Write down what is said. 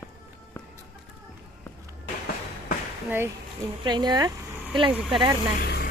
नै बेनिफ्रायनो होलांजोबखादों आरोना।